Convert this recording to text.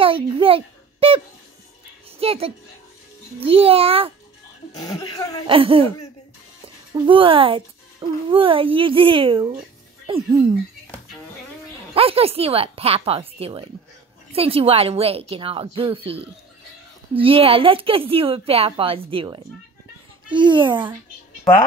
Boop. Yeah. What? What you do? Let's go see what Papa's doing. Since you're wide awake and all goofy. Yeah, let's go see what Papa's doing. Yeah. Bye.